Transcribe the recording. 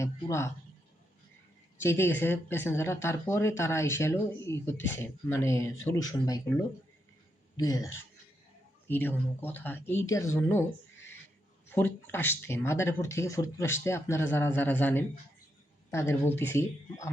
পুরা চাইতে গেছে প্যাসেঞ্জাররা। তারপরে তারা এসে এলো ই করতেছে, মানে সলিউশন বাই করলো 2000। এইটা কোনো কথা? এইটার জন্য ফরিদপুর আসতে, মাদারীপুর থেকে ফরিদপুর আসতে আপনারা যারা যারা জানেন তাদের বলতেছি।